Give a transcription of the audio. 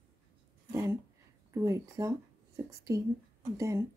Then 2 8 are 16, then.